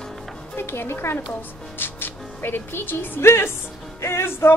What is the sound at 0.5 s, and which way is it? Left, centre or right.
A woman's voice, left.